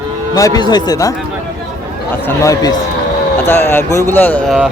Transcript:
9 piece হয়েছে না? আচ্ছা, 9 পিস। আচ্ছা, গরুগুলো।